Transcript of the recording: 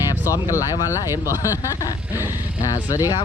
แอบซ้อมกันหลายวันแล้วเห็นบอก สวัสดีครับ